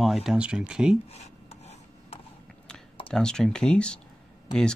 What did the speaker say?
My downstream key, downstream keys, is